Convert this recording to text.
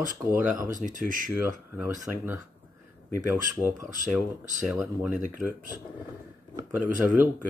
First got it, I wasn't too sure, and I was thinking maybe I'll swap it or sell it in one of the groups. But it was a real good.